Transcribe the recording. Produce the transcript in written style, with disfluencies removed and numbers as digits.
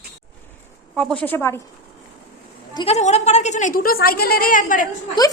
অবশেষে বাড়ি। ঠিক আছে, ওরম করার কিছু নেই, দুটো সাইকেলেরই একবারে তুই।